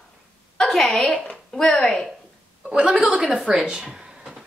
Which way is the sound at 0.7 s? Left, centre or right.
Centre.